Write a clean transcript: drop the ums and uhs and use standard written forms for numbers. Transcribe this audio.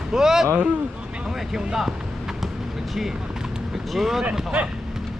아유. 형이 뒤에 온다. 그렇지. 그렇지. 한번 더 가.